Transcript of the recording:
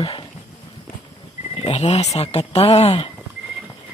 Ara, sakata.